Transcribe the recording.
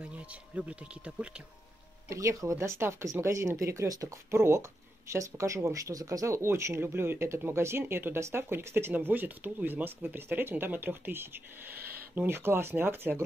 Гонять. Люблю такие тапульки. Приехала доставка из магазина «Перекресток» впрок. Сейчас покажу вам, что заказал. Очень люблю этот магазин и эту доставку. Они, кстати, нам возят в Тулу из Москвы. Представляете, ну там от 3000. Но у них классная акция.